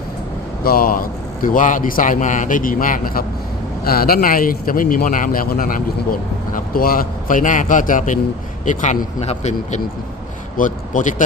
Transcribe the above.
ก็ถือว่าดีไซน์มาได้ดีมากนะครับ ด้านในจะไม่มีหม้อน้ำแล้วเพราะหม้อน้ำอยู่ข้างบนนะครับ ตัวไฟหน้าก็จะเป็น X 1000นะครับเป็น โปรเจคเตอร์